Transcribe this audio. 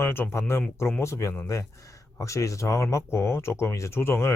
좀 받는 그런 모습이었는데 확실히 이제 저항을 맞고 조금 이제 조정을.